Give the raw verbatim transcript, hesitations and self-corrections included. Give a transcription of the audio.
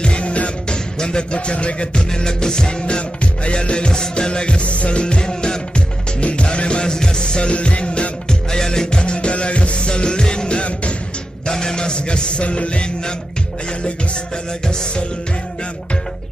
Cuando escucha reggaetón en la cocina, a ella le gusta la gasolina. Dame más gasolina, a ella le encanta la gasolina. Dame más gasolina, a ella le gusta la gasolina.